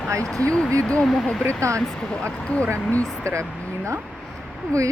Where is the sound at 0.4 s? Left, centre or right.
Centre.